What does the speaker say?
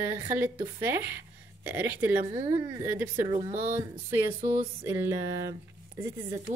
خل التفاح، ريحة الليمون، دبس الرمان، صويا صوص، زيت الزيتون.